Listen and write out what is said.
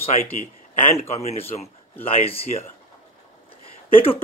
Society and communism lies here. Plato